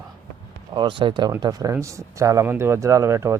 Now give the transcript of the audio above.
Powers అయితే ఉంటాయి friends. చాలామంది వజ్రాల వేట.